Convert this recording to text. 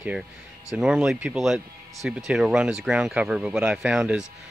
Here. So normally people let sweet potato run as ground cover, but what I found is